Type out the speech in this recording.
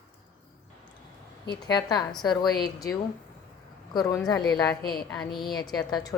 इथे आता सर्व एकजीव करून झालेला आहे आणि याचे आता छोटे.